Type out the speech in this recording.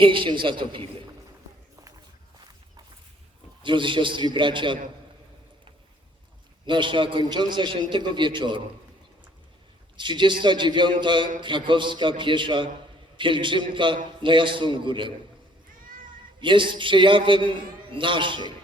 Niej się zatopimy. Drodzy siostry i bracia, nasza kończąca się tego wieczoru 39. krakowska piesza pielgrzymka na Jasną Górę jest przejawem naszej,